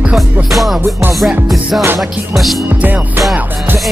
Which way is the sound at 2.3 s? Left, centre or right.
Centre.